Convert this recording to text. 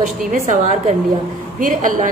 कश्ती में सवार कर लिया। फिर अल्लाह।